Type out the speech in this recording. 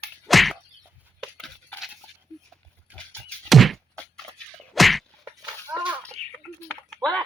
બોલા.